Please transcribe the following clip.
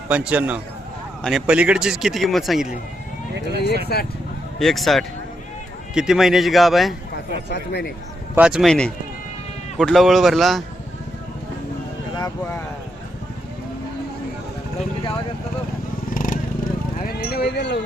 95. आणि पलीकडचीच किती किंमत सांगितली? 160. 160. किती महिन्याची गाब आहे? 5 महिने. 5 महिने. कुठला वळू भरला? त्याला लवंगी आवाज येतो तो. अरे.